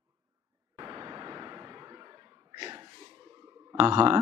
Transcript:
Ага.